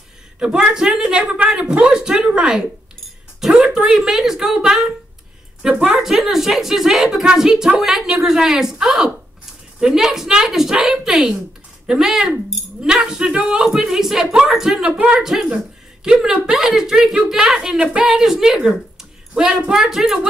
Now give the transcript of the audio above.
The bartender and everybody points to the right. 2 or 3 minutes go by. The bartender shakes his head because he tore that nigger's ass up. The next night, the same thing. The man knocks the door open. He said, bartender, bartender, give me the baddest drink you got and the baddest nigger. Well, the bartender